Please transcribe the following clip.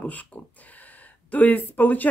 Бабушку. То есть, получается,